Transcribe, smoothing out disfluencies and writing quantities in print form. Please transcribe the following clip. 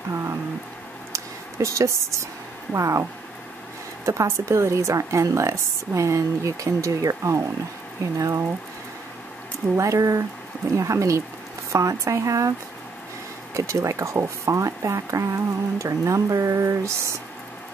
There's just, wow, the possibilities are endless when you can do your own, you know, letter, you know how many fonts I have? Could do like a whole font background or numbers.